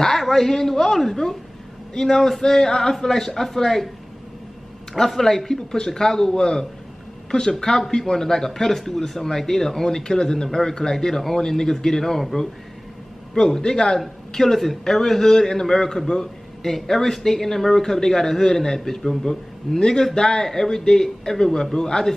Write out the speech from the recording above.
Die right here in New Orleans, bro. You know what I'm saying? I feel like people put Chicago people on like a pedestal or something, like they the only killers in America, like they the only niggas get it on, bro. Bro, they got killers in every hood in America, bro. In every state in America, they got a hood in that bitch, bro. Niggas die every day, everywhere, bro. I just